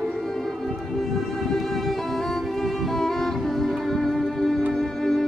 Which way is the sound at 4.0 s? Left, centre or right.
Centre.